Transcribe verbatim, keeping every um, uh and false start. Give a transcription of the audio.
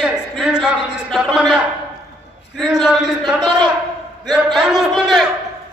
Screen షాట్లు తీసి పెట్టమన్నా, screen షాట్లు తీసి పెడతారు. రేపు టైం వస్తుంది.